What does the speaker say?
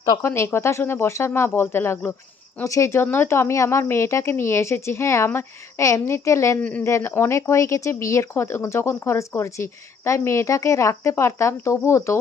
তখন এই কথা শুনে বর্ষার মা বলতে লাগলো, সেই জন্যই তো আমি আমার মেয়েটাকে নিয়ে এসেছি। হ্যাঁ, আমার এমনিতে লেনদেন অনেক হয়ে গেছে, বিয়ের যখন খরচ করেছি, তাই মেয়েটাকে রাখতে পারতাম, তবুও তো।